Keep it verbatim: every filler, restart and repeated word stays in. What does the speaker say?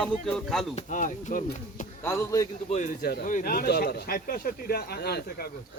মামু কেউ খালু কাগজ লয়ে কিন্তু বই রয়েছে এরা। ষাট পঁয়ষট্টি কাগজ।